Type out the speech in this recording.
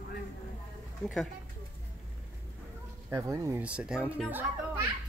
Okay. Evelyn, you need to sit down, please. You know what, though?